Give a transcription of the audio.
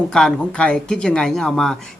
รงการของใครคิดยังไงเอามา